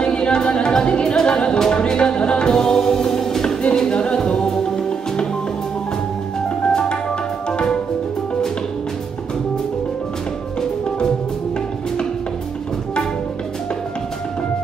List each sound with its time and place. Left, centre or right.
0.0 s music: left
1.2 s speech: left
1.8 s music: left
6.7 s music: centre